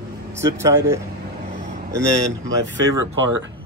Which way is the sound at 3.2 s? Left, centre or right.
Right.